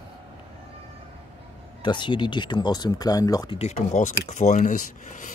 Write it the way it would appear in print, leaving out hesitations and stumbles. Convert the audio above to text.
Dass hier die Dichtung aus dem kleinen Loch, die Dichtung rausgequollen ist.